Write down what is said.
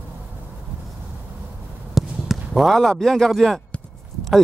Voilà, bien gardien. Allez.